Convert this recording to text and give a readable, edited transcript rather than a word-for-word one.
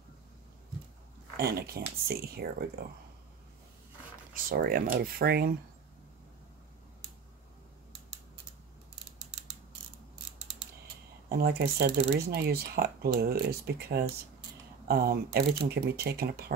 And I can't see. Here we go. Sorry, I'm out of frame. And like I said, the reason I use hot glue is because everything can be taken apart.